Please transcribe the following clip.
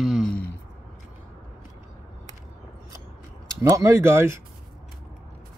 Not me, guys.